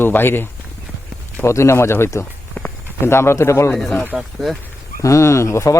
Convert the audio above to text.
বাইরে কতই না মজা হইতো, কিন্তু আমরা তো এটা বললাম। সবার।